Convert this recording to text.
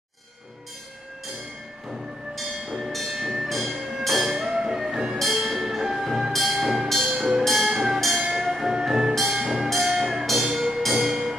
(no speech)